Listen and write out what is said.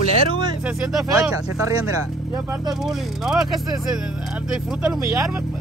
Culero, güey. Se siente feo. Guacha, se está riendo, mira. Y aparte el bullying. No, es que se disfruta el humillarme, pues.